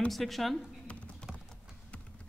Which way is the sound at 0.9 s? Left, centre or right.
Left.